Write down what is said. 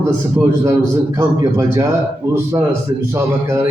Sporcularımızın kamp yapacağı uluslararası müsabakalara.